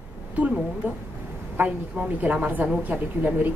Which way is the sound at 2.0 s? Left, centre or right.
Right.